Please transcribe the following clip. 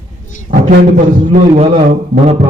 అట్లాంటి పరిస్థితుల్లో ఇవాళ మన